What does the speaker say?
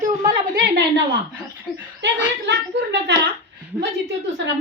तो मला द्याय नाही नवा, त्याचा 1 लाख पूर्ण करा म्हणजे तो दुसरा.